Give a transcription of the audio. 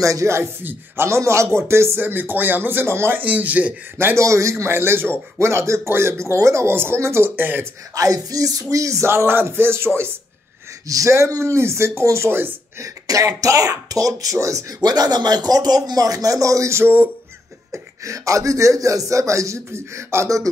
Nigeria I feel. I no know how God take send me come here. I know say na one angel na don rig my election when I take come here, because when I was coming to earth, I feel Switzerland first choice, Germany second choice, Qatar third choice. Whether na my cut-off mark na no reach o. I be the angel send my GP. I don't know.